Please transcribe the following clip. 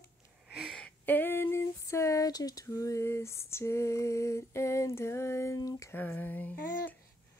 And inside you're twisted and unkind.